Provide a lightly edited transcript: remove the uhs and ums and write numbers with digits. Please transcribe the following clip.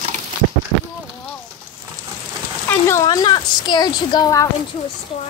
Cool. And no, I'm not scared to go out into a storm.